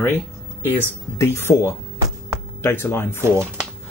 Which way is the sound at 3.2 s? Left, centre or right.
Right.